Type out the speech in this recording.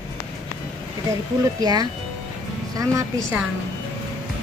Itu dari pulut ya, sama pisang.